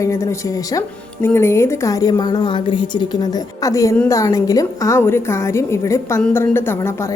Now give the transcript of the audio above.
കഴിഞ്ഞതിനു ശേഷം നിങ്ങൾ ഏത് കാര്യമാണോ ആഗ്രഹിച്ചിരിക്കുന്നത് അത് എന്താണെങ്കിലും ആ ഒരു കാര്യം ഇവിടെ 12 തവണ.